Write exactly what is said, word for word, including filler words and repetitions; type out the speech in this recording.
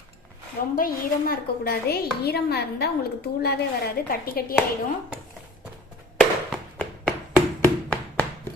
ரொம்ப ஈரமாக இருக்கக்கூடாது. ஈரமாக இருந்தால் உங்களுக்கு தூளாகவே வராது, கட்டி கட்டி ஆகிடும்.